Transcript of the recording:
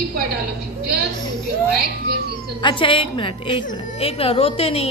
Keep quiet, all of you. Just mute your mic. Just listen. अच्छा, एक minute, एक minute, एक minute, रोते नहीं।